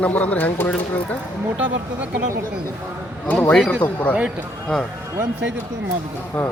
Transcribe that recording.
Number ಅಂದ್ರೆ ಹೆಂಗೆ ಕೊಂಡಿಡ್ಬೇಕ್ರಿ ಅದಕ್ಕೆ? ಮೋಟಾ ಬರ್ತದ, ಕಲರ್ ಬರ್ತದೆ. ಅಂದ್ರೆ ವೈಟ್ ಇರ್ತವೆ ಪೂರಾ? ವೈಟ್. ಒಂದು ಸೈಜ್ ಇರ್ತದೆ ಮಾಲ್.